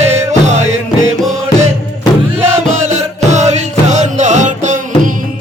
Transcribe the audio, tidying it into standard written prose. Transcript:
വാ എന്റെ മോളെ, മുല്ലമലർക്കാവിൽ ചാന്താട്ടം.